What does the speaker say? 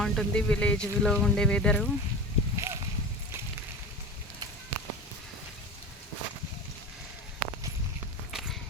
బాగుంటుంది విలేజ్లో ఉండే వెదరు.